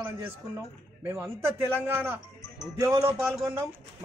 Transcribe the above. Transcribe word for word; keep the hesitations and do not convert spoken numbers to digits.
చేసుకున్నాం. మేము అంత తెలంగాణ ఉద్యమంలో పాల్గొన్నాం.